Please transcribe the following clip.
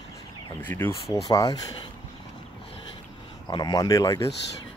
If you do 4 or 5 on a Monday like this,